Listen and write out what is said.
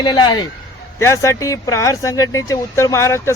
केलेला आहे. त्यासाठी प्रहार संघटनेचे उत्तर महाराष्ट्र.